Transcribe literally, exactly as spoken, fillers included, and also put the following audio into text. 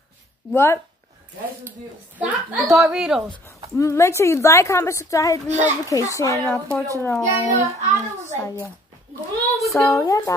What? Doritos. Make sure you like, comment, subscribe, hit the notification, and I'll post it on. Yeah, yeah. So yeah. So yeah, guys.